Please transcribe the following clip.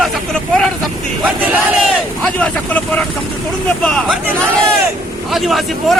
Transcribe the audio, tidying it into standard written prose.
హక్కుల పోరాట సమితి, ఆదివాసీ హక్కుల పోరాట సమితి తుడుందెబ్బ, ఆదివాసీ పోరాట.